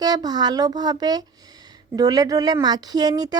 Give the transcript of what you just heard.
ভালোভাবে ডলে ডলে মাখিয়ে নিতে।